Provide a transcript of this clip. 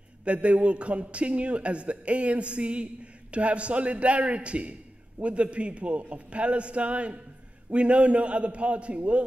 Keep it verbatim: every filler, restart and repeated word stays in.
That they will continue as the A N C to have solidarity with the people of Palestine. We know no other party will.